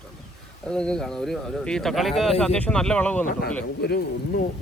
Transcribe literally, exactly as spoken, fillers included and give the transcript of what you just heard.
അത് നിങ്ങൾക്ക് കാണാം. ഒരു ഒരു ഈ തക്കാളിക്ക് അത്യാവശ്യം നല്ല വിളവ് വന്നിട്ടുണ്ട് അല്ലേ? നമുക്കൊരു ഒന്ന്.